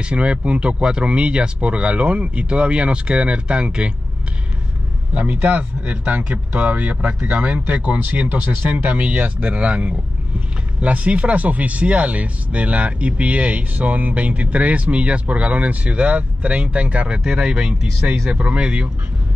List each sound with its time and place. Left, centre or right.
0.0 s speech: right
5.1 s speech: right
17.2 s speech: centre